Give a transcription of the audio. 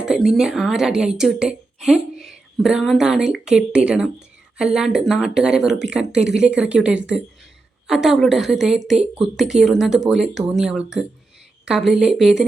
നിന്നെ ആരാടി അയച്ചു വിട്ടേ? ഹേ, ഭ്രാന്താണേൽ കെട്ടിയിടണം, അല്ലാണ്ട് നാട്ടുകാരെ വെറുപ്പിക്കാൻ തെരുവിലേക്ക് ഇറക്കി വിടരുത്. അത് അവളുടെ ഹൃദയത്തെ കുത്തിക്കീറുന്നത് പോലെ തോന്നി അവൾക്ക്. കവിളിലെ വേദന.